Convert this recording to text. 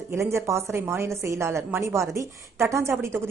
இளைஞர் பாசறை மாநில செயலாளர் மணிபாரதி, தட்டாஞ்சாவடி தொகுதி.